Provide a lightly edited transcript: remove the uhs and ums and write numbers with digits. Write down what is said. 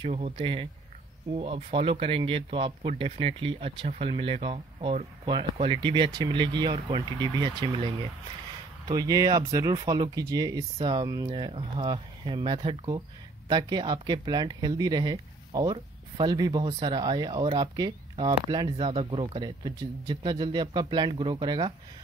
जो होते हैं वो आप फॉलो करेंगे तो आपको डेफिनेटली अच्छा फल मिलेगा और क्वालिटी भी अच्छी मिलेगी और क्वांटिटी भी अच्छे मिलेंगे। तो ये आप ज़रूर फॉलो कीजिए इस मेथड को, ताकि आपके प्लांट हेल्दी रहे और फल भी बहुत सारा आए और आपके प्लांट ज़्यादा ग्रो करे। तो जितना जल्दी आपका प्लांट ग्रो करेगा।